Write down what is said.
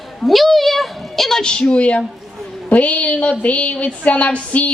Днює і ночує. Пильно дивиться на всіх.